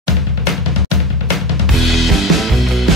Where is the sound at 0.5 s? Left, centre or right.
Centre.